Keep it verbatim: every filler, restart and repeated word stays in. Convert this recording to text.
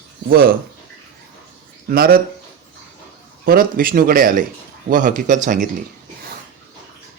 व नारद परत विष्णूकडे आले व हकीकत सांगितली.